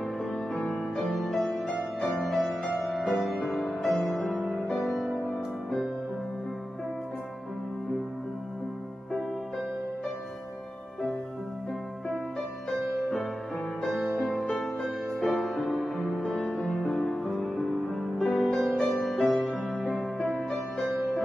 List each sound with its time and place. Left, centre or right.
0.7 s music: centre
12.4 s music: centre
15.2 s music: centre
15.5 s music: centre
20.8 s music: centre